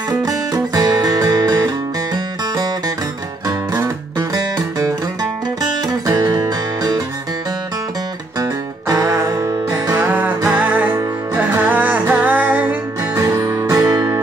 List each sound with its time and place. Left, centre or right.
0.2 s music: right
3.7 s music: right
4.3 s music: right
6.1 s music: right
8.4 s music: right
9.9 s music: right
13.2 s music: right